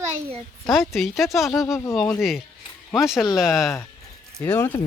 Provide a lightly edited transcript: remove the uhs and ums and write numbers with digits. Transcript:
তাই তো, এটা তো আলো বাবু আমাদের, মাশাল্লাহ। এটা মনে হচ্ছে।